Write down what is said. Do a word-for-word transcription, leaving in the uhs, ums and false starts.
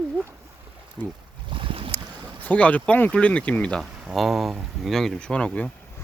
속이 아주 뻥 뚫린 느낌입니다. 아, 굉장히 좀 시원하고요.